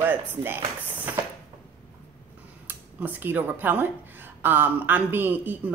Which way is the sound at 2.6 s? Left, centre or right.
Right.